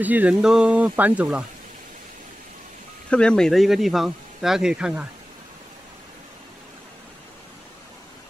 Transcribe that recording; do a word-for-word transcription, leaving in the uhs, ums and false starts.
这些人都搬走了，特别美的一个地方，大家可以看看。